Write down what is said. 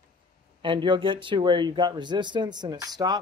And you'll get to where you've got resistance and it stops.